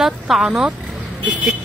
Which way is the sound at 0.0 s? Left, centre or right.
Centre.